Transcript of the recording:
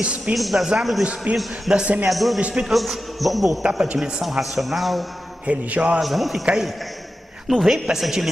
Espírito, das armas do Espírito, da semeadura do Espírito. Vamos voltar para a dimensão racional, religiosa, vamos ficar aí. Não vem para essa dimensão.